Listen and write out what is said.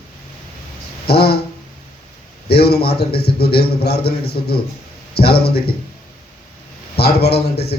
దేవుని మాట అంటే సిగ్గు, దేవుని ప్రార్థన అంటే సిగ్గు. చాలామందికి పాట పాడాలంటే సిగ్గు.